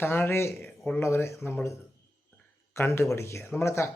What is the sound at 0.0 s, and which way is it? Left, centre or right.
Speech, left.